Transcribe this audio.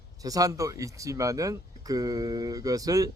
재산도 있지만은 그것을